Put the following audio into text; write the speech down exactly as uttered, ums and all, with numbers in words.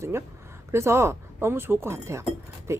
그래서 너무 좋을 것 같아요. 네.